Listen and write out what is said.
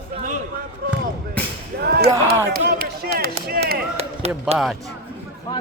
Блядь. Єбать.